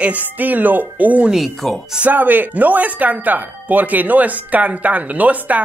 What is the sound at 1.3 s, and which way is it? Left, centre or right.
Speech, centre.